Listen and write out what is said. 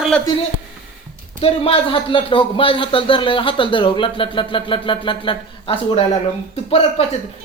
धरला तिने तरी माझा हात लटला हो, माझ्या हाताला धरलं, हाताला धरलं, लट लट लट लट लट लट लट लट असं उडायला लागलं. तू परत पाचत.